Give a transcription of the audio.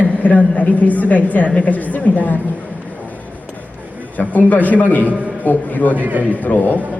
그런 날이 될 수가 있지 않을까 싶습니다. 자, 꿈과 희망이 꼭 이루어질 수 있도록.